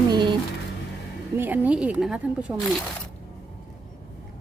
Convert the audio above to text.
มีอันนี้อีกนะคะ ท่านผู้ชมเนี่ย